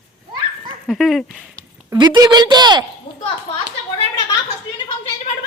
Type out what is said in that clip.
ಬಿದ್ದಿ ಬೀಳ್ತಿ. ಮುದ್ದು, ಫಾಸ್ಟ್ ಓಡಾಡ್ಬೇಡ, ಬಾ, first uniform change ಮಾಡು.